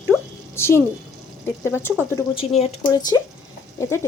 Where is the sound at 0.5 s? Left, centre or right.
Centre.